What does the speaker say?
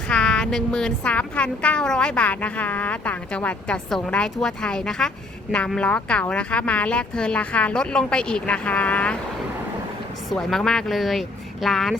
คา 13,900 บาทนะคะ ต่างจังหวัดจัดส่งได้ทั่วไทยนะคะนำล้อเก่านะคะ มาแลกเทิร์นราคาลดลงไปอีกนะคะ สวยมากๆเลยร้าน